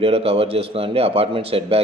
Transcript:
వీడియోలో కవర్ చేస్తున్నాను అండి. Apartment set back.